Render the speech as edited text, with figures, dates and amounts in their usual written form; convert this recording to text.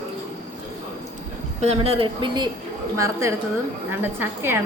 അപ്പോൾ നമ്മുടെ red Billy വറുത്തെടുത്തതും നമ്മുടെ ചക്കയാണ്.